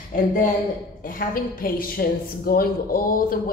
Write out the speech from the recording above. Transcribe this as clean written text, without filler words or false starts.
And then having patience, going all the way.